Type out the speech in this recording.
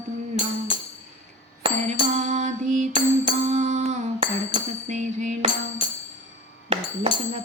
तुंडा, सर्वाधी तुझा फडकतसे झेंडा. लप लप लप.